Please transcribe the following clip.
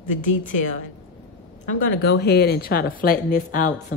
the detail. I'm gonna go ahead and try to flatten this out some.